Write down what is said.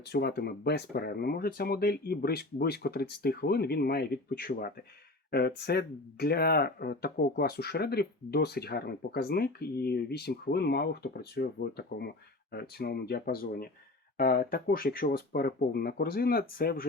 Працюватиме безперервно може ця модель, і близько 30 хвилин він має відпочивати. Це для такого класу шредерів досить гарний показник, і 8 хвилин мало хто працює в такому ціновому діапазоні. Також, якщо у вас переповнена корзина, це вже